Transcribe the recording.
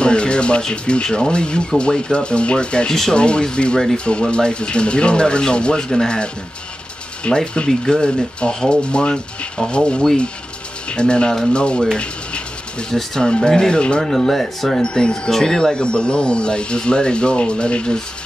Don't care about your future. Only you could wake up and work at your You should always be ready for what life is gonna You don't never know what's gonna happen. Life could be good a whole month, a whole week, and then out of nowhere, it's just turned bad. You need to learn to let certain things go. Treat it like a balloon, like just let it go. Let it just